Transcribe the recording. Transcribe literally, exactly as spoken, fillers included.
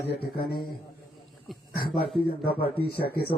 या ठिकाणी भारतीय जनता पार्टी शाखेचा.